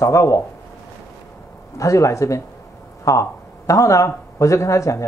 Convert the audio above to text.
找到我，他就来这边，好，然后呢，我就跟他讲。